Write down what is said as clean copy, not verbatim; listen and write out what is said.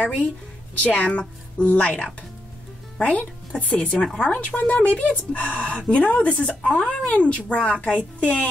Berry Gem Lightup, right? Let's see, is there an orange one though? Maybe it's, you know, this is orange rock, I think.